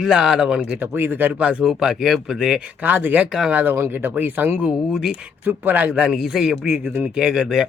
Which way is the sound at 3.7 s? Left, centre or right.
Right.